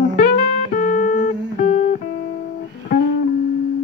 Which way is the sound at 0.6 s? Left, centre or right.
Left.